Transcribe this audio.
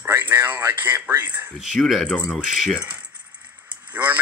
Right now, I can't breathe. It's you that don't know shit. You want to